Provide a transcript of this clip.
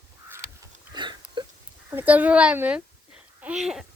My to żremy.